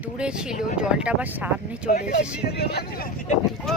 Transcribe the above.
দূরে ছিল জলটা, আবার সামনে চলে এসেছে।